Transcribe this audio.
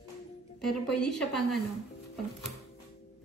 Pero pwede siya pang ano, pag